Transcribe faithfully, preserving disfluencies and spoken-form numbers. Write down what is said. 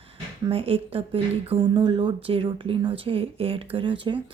મેં એક તપેલી ઘઉંનો લોટ જે રોટલીનો છે એ એડ કર્યો છે.